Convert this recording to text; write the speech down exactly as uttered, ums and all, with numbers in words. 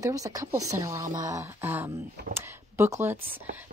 There was a couple Signarama um, booklets.